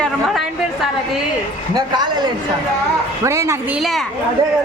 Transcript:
మా నాయన పేరు సార్ అది. ఇంకా కాలేదు సార్. ఒరే, నాకు తీలే.